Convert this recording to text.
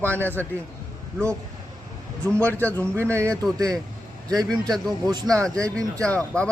पाहण्यासाठी लोक झुंबडच्या झुंबीने येत होते. जय भीमच्या घोषणा, जय भीमच्या बाबा.